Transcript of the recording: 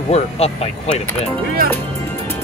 We're up by quite a bit. Yeah.